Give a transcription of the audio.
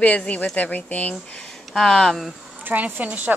Busy with everything. Trying to finish up.